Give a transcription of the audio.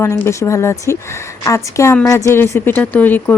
অনেক বেশি ভালো আছি। আজকে আমরা যে রেসিপিটা তৈরি করব।